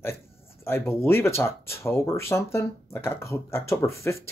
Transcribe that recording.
I believe it's October something, like October 15th.